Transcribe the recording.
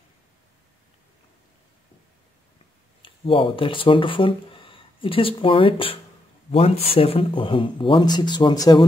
Wow, that's wonderful. It is 0.17 ohm, 1617.